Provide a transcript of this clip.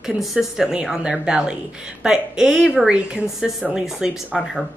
consistently on their belly, but Avery consistently sleeps on her